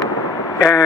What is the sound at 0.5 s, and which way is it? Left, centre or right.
Speech, left.